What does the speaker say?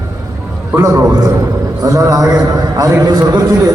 ഉള്ള പ്രവർത്തനം. അല്ലാതെ ആരെങ്കിലും സ്വർഗത്തിൽ.